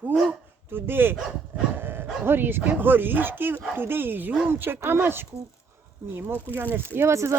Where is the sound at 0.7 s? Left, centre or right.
Right.